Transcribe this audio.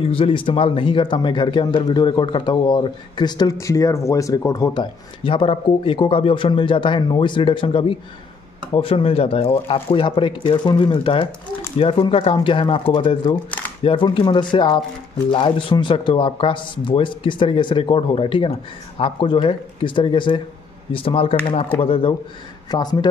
Usually इस्तेमाल नहीं करता, मैं घर के अंदर वीडियो रिकॉर्ड करता हूँ और crystal clear voice record होता है। यहाँ पर आपको एको का भी ऑप्शन मिल जाता है, नॉइस रिडक्शन का भी ऑप्शन मिल जाता है और आपको यहाँ पर एक ईयरफोन भी मिलता है। ईयरफोन का काम क्या है मैं आपको बता देता हूँ। ईयरफोन की मदद से आप लाइव सुन सकते हो आपका वॉइस किस तरीके से रिकॉर्ड हो रहा है, ठीक है ना। आपको जो है किस तरीके से इस्तेमाल करना मैं आपको बता देता हूँ। ट्रांसमीटर।